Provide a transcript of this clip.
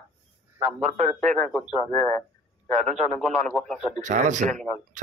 Number పెడితే నేను కొంచెం అదే వేదం చదువుకుందాం అనుకుంటున్నాను సార్. డిగ్రీ చాలా అయిపోయింది నాకు.